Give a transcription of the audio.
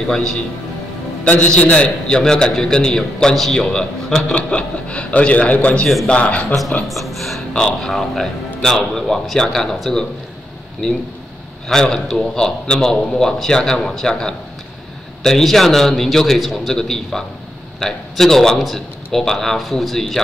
关系，但是现在有没有感觉跟你有关系有了？而且还关系很大。好，好，来，那我们往下看哦，这个您还有很多哈。那么我们往下看，往下看，等一下呢，您就可以从这个地方来，这个网址我把它复制一下。